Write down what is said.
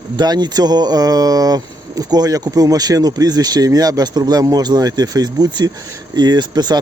Дані цього, в кого я купив машину, прізвище, ім'я, без проблем можна знайти в Фейсбуці і списати.